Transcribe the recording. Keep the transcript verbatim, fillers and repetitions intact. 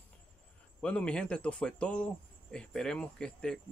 Bueno, mi gente, esto fue todo. Esperemos que este